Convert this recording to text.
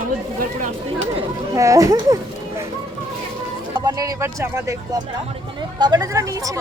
হ্যাঁ, বাবানের এবার জামা দেখবো আমরা। বাবানের জন্য নিয়েছি।